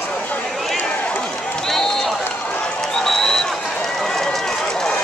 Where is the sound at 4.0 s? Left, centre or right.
Centre.